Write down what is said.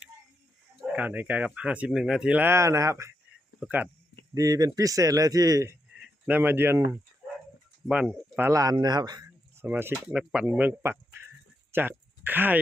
9:51 นาทีแล้วนะครับ โอกาสดีเป็นพิเศษเลยที่ ได้มาเยือน บ้านปาลานนะครับ สมาชิกนักปั่นเมืองปัก จากค่าย